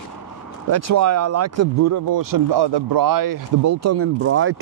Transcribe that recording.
That's why I like the boerewors and the braai, the biltong and braai.